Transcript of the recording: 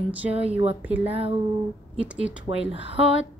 Enjoy your pilau. Eat it while hot.